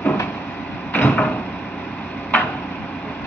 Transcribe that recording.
(no speech)